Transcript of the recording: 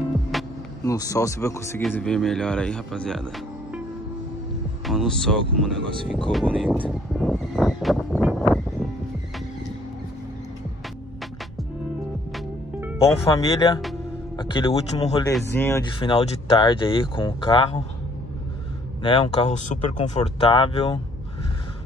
No sol você vai conseguir ver melhor aí, rapaziada. Olha no sol como o negócio ficou bonito. Bom, família, aquele último rolezinho de final de tarde aí com o carro, né? Um carro super confortável.